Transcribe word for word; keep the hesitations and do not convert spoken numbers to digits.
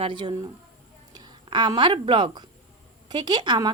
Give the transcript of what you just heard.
জন্য। আমার ব্লগ থেকে আমাকে।